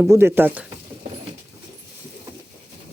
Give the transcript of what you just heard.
Буде так.